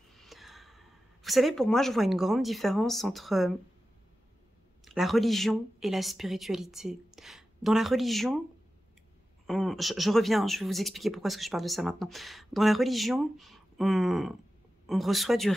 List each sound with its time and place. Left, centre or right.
0.1 s a sound: centre
1.2 s speech: centre
4.8 s speech: centre
9.5 s speech: centre